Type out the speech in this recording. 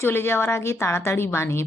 চলে যাওয়ার আগে তাড়াতাড়ি বানিয়ে।